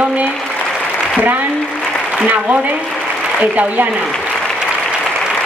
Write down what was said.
Jone, Fran, Nagore eta Oiana.